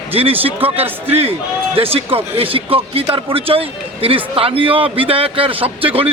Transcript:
যিনি শিক্ষকের স্ত্রী, যে শিক্ষক, এই শিক্ষক কি তার পরিচয়? তিনি স্থানীয় বিধায়কের সবচেয়ে ঘনিষ্ঠ।